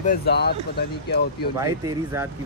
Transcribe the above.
जात पता नहीं क्या होती है भाई, तेरी जात की।